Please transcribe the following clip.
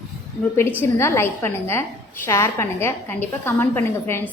உங்களுக்கு பிடிச்சிருந்தால் லைக் பண்ணுங்கள், ஷேர் பண்ணுங்கள், கண்டிப்பாக கமெண்ட் பண்ணுங்கள் ஃப்ரெண்ட்ஸ்.